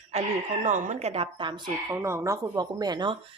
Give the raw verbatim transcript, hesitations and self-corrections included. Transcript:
อันนี้ของน้องมันกระดับตามสูตรของน้องเนาะคุณพ่อคุณแม่เนาะ